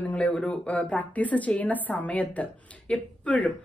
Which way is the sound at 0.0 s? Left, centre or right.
Left.